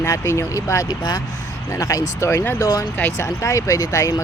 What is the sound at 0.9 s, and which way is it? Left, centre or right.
Speech, left.